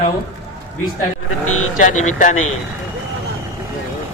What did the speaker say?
आहोत 20 तारीख. च्या निमित्ताने.